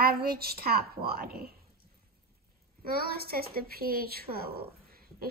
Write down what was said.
Average tap water. Now let's test the pH level. It